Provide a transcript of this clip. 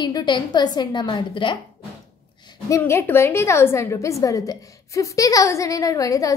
Into 10%ನ ಮಾಡಿದ್ರೆ ನಿಮಗೆ 20,000 rupees ಬರುತ್ತೆ. 50,000 20,000.